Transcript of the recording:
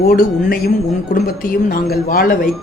உன்னையும் உன் குடும்பத்தையும் நாங்கள் வாழ.